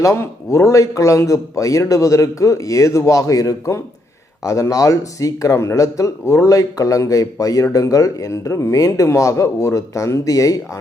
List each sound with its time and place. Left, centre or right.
0.0 s a man's voice: left